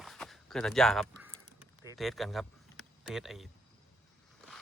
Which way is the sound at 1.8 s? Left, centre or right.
Centre.